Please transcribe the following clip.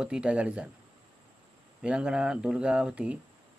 Tiger Reserve. Birangana Durgavati.